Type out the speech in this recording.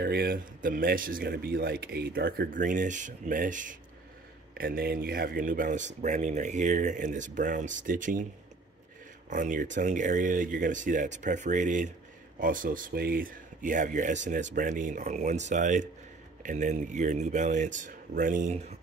Area, the mesh is going to be like a darker greenish mesh, and then you have your New Balance branding right here in this brown stitching. On your tongue area, you're going to see that it's perforated, also suede. You have your SNS branding on one side, and then your New Balance running.